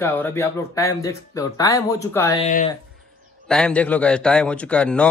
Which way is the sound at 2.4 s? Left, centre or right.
Left.